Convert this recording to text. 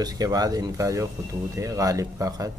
उसके बाद इनका जो ख़ुतूत है, ग़ालिब का ख़त।